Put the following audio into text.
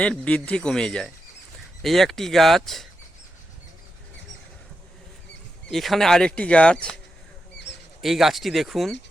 বৃদ্ধি কমে যায়। এই একটি গাছ, এখানে আরেকটি গাছ, এই গাছটি দেখুন।